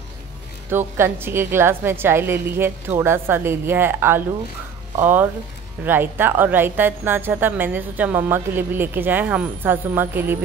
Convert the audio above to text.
तो कंची के गिलास में चाय ले ली है, थोड़ा सा ले लिया है आलू और रायता। और रायता इतना अच्छा था, मैंने सोचा मम्मा के लिए भी लेके जाएं, हम सासू माँ के लिए भी।